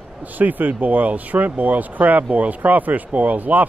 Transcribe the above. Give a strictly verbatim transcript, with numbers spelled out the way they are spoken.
Seafood boils, shrimp boils, crab boils, crawfish boils, lobster.